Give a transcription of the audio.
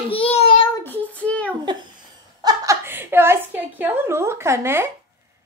Aqui é o titio. Eu acho que aqui é o Luca, né?